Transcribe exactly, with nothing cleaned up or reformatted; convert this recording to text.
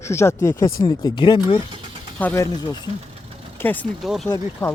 Şu caddeye kesinlikle giremiyor. Haberiniz olsun. Kesinlikle ortada bir kavga.